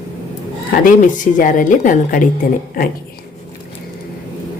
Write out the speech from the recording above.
ಅದೇ ಮಿಕ್ಸಿ ಜಾರಲ್ಲಿ ನಾನು ಕಡಿತೇನೆ ಹಾಗೆ.